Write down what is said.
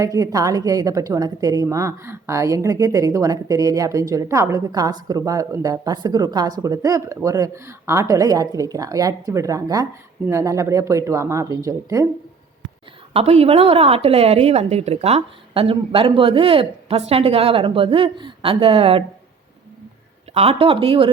தாளிகை இதை பற்றி உனக்கு தெரியுமா? எங்களுக்கே தெரியுது, உனக்கு தெரியலையா அப்படின்னு சொல்லிட்டு அவளுக்கு காசுக்கு ரூபாய் இந்த பஸ்ஸுக்கு காசு கொடுத்து ஒரு ஆட்டோவில் ஏற்றி விடுறாங்க. நல்லபடியாக போயிட்டு வாமா அப்படின்னு சொல்லிட்டு. அப்போ இவளும் ஒரு ஆட்டோவில் ஏறி வந்துக்கிட்டு இருக்கா. வரும்போது பஸ் ஸ்டாண்டுக்காக வரும்போது அந்த ஆட்டோ அப்படியே ஒரு.